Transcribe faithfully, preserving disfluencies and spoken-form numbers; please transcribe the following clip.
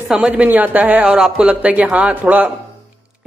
समझ में नहीं आता है और आपको लगता है कि हाँ थोड़ा।